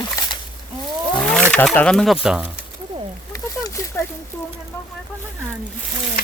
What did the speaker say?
โอ้ 아, 다 따갔는갑다. มันก็ต้องขึ้นไปสูงๆเห็นบ่ห้อยคนมาหานี่